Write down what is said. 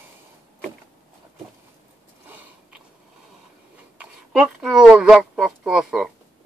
Skoczyło jak.